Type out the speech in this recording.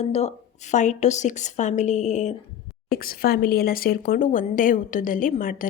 ಒಂದು 5 to 6 family ಎಲ್ಲ ಸೇರಿಕೊಂಡು ಒಂದೇ ಹುತ್ತದಲ್ಲಿ ಮಾಡ್ತಾರೆ.